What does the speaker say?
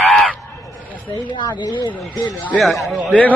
सही में आ गई। देखो।